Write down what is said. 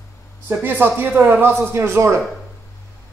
Se pjesa tjetër e racës njerëzore.